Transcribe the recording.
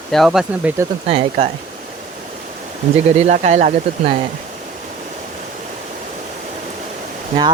तेव्हापासून भेटतच नाही आहे काय, म्हणजे घरीला काय लागतच नाही. आणि.